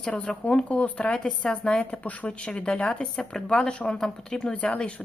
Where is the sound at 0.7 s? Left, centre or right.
Left.